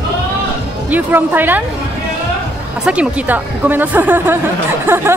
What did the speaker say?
You from Thailand? あ、さっきも聞いた。ごめんなさい。